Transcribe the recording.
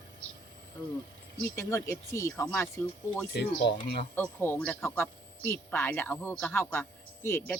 มีแต่เงิน FC เขามาซื้อกล้วย ซื้อของเนาะ ของแล้วเขาก็ปีดปลายแล้วเอาเฮอก็เฮาก็เจดได้